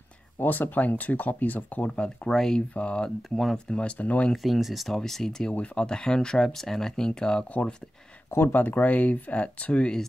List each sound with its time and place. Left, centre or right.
0.4 s speech: left
2.0 s speech: centre
2.3 s speech: centre
2.7 s speech: left
3.2 s speech: centre
3.5 s speech: centre
4.4 s speech: centre
5.5 s speech: left
8.3 s speech: left
8.5 s speech: left